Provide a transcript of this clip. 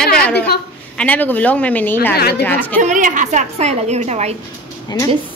अनाबे को व्लॉग में मैं नहीं ला रही हूँ आजकल। मेरी हंसा अक्सा लगे बेटा वाइट है ना।